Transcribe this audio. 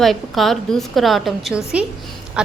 వైపు కారు దూసుకురావటం చూసి.